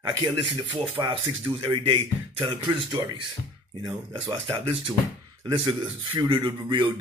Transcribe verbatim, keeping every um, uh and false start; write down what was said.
I can't listen to four, five, six dudes every day telling prison stories. You know, that's why I stopped listening to them. I listen to a few of the real.